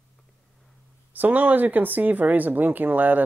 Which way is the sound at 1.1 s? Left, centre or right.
Right.